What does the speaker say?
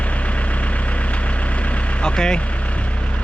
Okay.